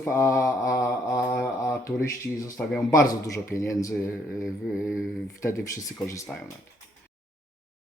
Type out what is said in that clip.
A turyści zostawiają bardzo dużo pieniędzy, wtedy wszyscy korzystają na tym.